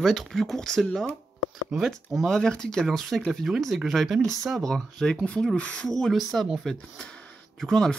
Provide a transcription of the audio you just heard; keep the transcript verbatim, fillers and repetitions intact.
Va être plus courte celle-là. En fait, on m'a averti qu'il y avait un souci avec la figurine, c'est que j'avais pas mis le sabre. J'avais confondu le fourreau et le sabre en fait. Du coup, là, on a le